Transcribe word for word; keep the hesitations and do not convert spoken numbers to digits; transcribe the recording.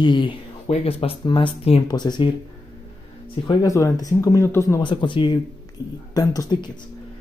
Y juegues más, más tiempo, es decir, si juegas durante cinco minutos no vas a conseguir tantos tickets.